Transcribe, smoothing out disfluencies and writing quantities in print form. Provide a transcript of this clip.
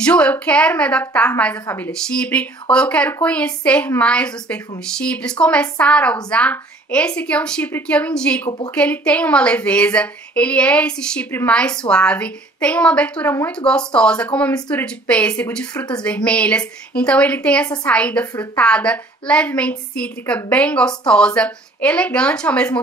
Ju, eu quero me adaptar mais à família Chypre, ou eu quero conhecer mais dos perfumes Chypres, começar a usar, esse aqui é um Chypre que eu indico, porque ele tem uma leveza, ele é esse Chypre mais suave, tem uma abertura muito gostosa, com uma mistura de pêssego, de frutas vermelhas, então ele tem essa saída frutada, levemente cítrica, bem gostosa, elegante ao mesmo